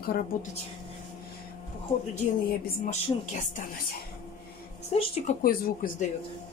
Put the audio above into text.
Работать. По ходу дела я без машинки останусь. Слышите, какой звук издает?